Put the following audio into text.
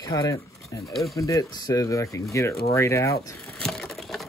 Cut it and opened it so that I can get it right out.